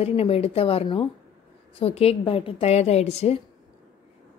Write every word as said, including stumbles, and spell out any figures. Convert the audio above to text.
நம்ம எடுத்தால் வரணும். So cake batter தயாராகிடுச்சு.